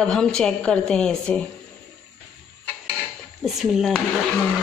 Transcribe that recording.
अब हम चेक करते हैं इसे। बिस्मिल्लाहिर्रहमानिर्रहीम।